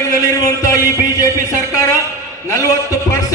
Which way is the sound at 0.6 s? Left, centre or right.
Left.